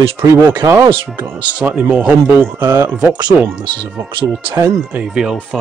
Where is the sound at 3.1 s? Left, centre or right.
Right.